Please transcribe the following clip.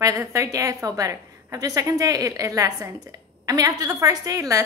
By the third day, I felt better. After the second day, it lessened. I mean, after the first day, it